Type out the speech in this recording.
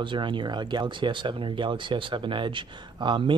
On your Galaxy S7 or Galaxy S7 Edge.